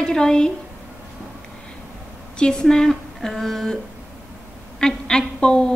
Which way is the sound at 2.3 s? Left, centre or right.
Centre.